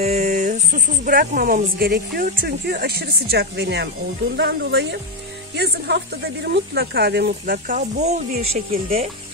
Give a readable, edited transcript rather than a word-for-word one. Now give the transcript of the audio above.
Susuz bırakmamamız gerekiyor. Çünkü aşırı sıcak ve nem olduğundan dolayı yazın haftada bir mutlaka ve mutlaka bol bir şekilde.